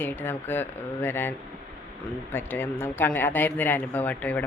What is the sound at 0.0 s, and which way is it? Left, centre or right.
Speech, centre.